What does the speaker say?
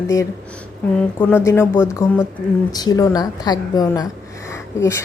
কোনোদিনও বোধগম্য ছিল না, থাকবেও না।